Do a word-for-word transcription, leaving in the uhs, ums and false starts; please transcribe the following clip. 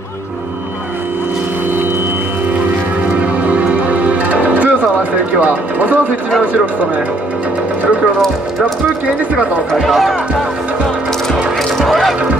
強さを増した雪はますます一面を白く染め、白黒の脱風景に姿を変えた。